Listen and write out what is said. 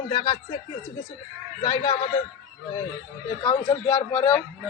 দেখাচ্ছে কিছু কিছু জায়গা আমাদের কাউন্সিল দেওয়ার পরেও।